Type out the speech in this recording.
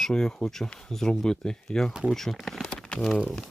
Що я хочу зробити? Я хочу